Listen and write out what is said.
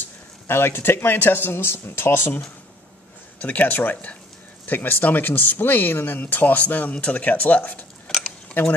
I like to take my intestines and toss them to the cat's right. Take my stomach and spleen and then toss them to the cat's left. And when